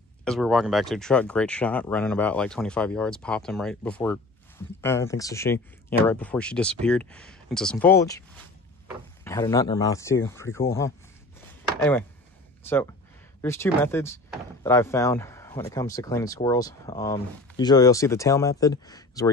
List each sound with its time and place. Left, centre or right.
0.2 s speech: centre
13.4 s speech: centre